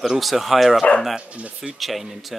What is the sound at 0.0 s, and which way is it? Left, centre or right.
Speech, centre.